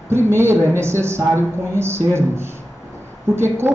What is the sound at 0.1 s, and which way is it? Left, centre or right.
A woman's voice, right.